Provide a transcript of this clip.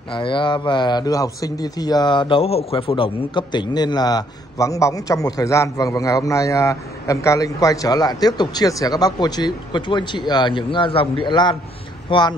Đấy, về đưa học sinh đi thi đấu hội khỏe Phù Đổng cấp tỉnh nên là vắng bóng trong một thời gian. Vâng, và ngày hôm nay em Ca Linh quay trở lại tiếp tục chia sẻ các bác cô chú anh chị những dòng địa lan hoa.